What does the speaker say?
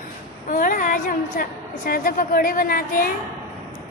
और आज हम सादा पकौड़े बनाते हैं।